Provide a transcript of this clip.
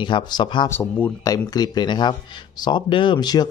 นี่ครับสภาพสมบูรณ์เต็มกริบเลยนะครับ ซอฟเดิมเชือก